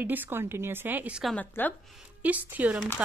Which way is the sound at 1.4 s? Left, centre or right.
Left.